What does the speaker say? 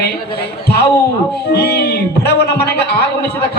ತಾವು ಈ ಬಡವನ ಮನೆಗೆ ಆಗಮಿಸಿದ.